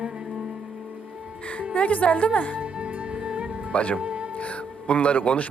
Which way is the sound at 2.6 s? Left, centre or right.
Right.